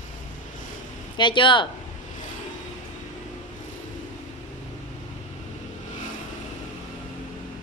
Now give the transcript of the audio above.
Nghe chưa?